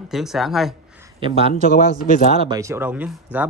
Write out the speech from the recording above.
Tiếng sáng hay. Em bán cho các bác với giá là 7 triệu đồng nhé. Giá.